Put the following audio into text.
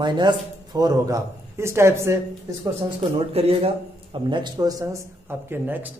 -4 होगा। इस टाइप से इस क्वेश्चन को नोट करिएगा। अब नेक्स्ट क्वेश्चन आपके नेक्स्ट।